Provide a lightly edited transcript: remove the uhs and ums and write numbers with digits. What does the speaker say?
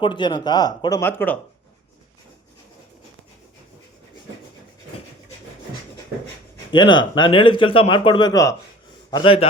ಕೊಡ್ತೀಯನಕ್ಕ? ಕೊಡು, ಮಾತು ಕೊಡು. ಏನು ನಾನು ಹೇಳಿದ ಕೆಲಸ ಮಾಡಿಕೊಡ್ಬೇಕು, ಅರ್ಥ ಆಯ್ತಾ?